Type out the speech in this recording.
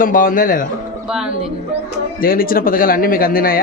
బాగుందా లేదా? బాగుంది. జగన్ ఇచ్చిన పథకాలు అన్నీ మీకు అందినాయా?